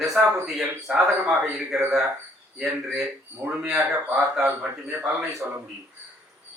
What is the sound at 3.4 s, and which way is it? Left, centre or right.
A man's voice, right.